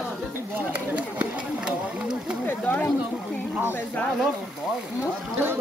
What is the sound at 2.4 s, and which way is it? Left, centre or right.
Speech, left.